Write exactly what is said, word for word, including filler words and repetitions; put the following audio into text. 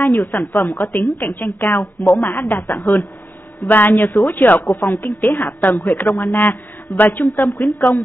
Nhiều sản phẩm có tính cạnh tranh cao, mẫu mã đa dạng hơn. Và nhờ sự hỗ trợ của Phòng Kinh tế Hạ tầng huyện Krông Ana và Trung tâm Khuyến công.